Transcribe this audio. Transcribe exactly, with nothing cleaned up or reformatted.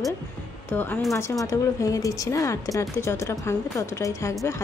তো আমি মাছের মাথাগুলো ভেঙে দিচ্ছি না, নাড়তে নাড়তে যতটা ভাঙবে ততটাই থাকবে।